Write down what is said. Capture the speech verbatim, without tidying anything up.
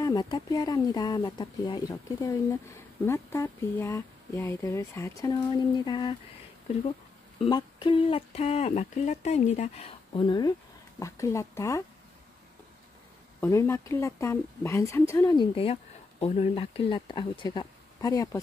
마타피아랍니다. 마타피아 이렇게 되어 있는 마타피아 이 아이들 사천 원입니다. 그리고 마큘라타, 마큘라타입니다. 오늘 마큘라타, 오늘 마큘라타 만 삼천 원인데요. 오늘 마큘라타, 아우 제가 팔이 아파서.